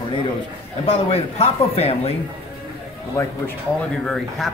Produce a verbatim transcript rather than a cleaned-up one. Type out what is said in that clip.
Tornadoes. And by the way, the Papa family would like to wish all of you very happy.